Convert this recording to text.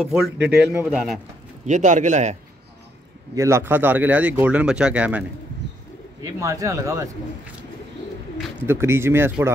Full detail में बताना है। ये तार के लाया है, ये लाखा तार के लाया, ये गोल्डन बच्चा क्या है मैंने। ये मार्जिन लगा हुआ है इसको। तो क्रीज में है इसको।